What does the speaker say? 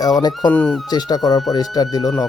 অনেকক্ষণ চেষ্টা করার পর স্টার্ট দিল।